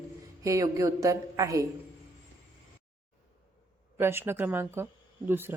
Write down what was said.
हे योग्य उत्तर आहे. प्रश्न क्रमांक दुसरा.